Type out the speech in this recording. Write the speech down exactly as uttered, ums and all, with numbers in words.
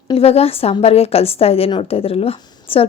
ಇವಾಗ ಸಾಂಬಾರಿಗೆ ಕಲಿಸ್ತಾ ಇದೆ, ನೋಡ್ತಾ ಇದ್ರಲ್ವ. ಸ್ವಲ್ಪ.